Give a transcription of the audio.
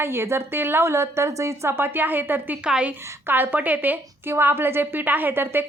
नाही आहे. जर तेल लावलं तर जी चपाती आहे तर ती काळपट येते किंवा आपलं जे पीठ आहे तर ते.